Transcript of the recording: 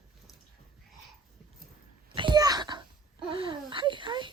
Aya. Hej, hej.